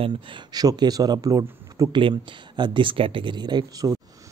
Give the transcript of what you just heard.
Showcase or upload to claim this category, right? So.